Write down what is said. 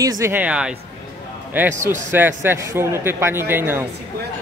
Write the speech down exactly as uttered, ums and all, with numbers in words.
quinze reais. É sucesso, é show, não tem pra ninguém não.